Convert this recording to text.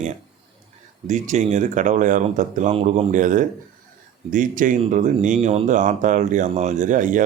தீட்சைங்கிறது கடவுளை யாரும் தத்துலாம் கொடுக்க முடியாது. தீட்சைன்றது நீங்கள் வந்து ஆத்தாள்டியாக இருந்தாலும் சரி, ஐயா.